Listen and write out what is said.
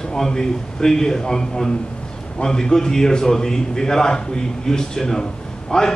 On the previous, on the good years or the Iraq we used to know. I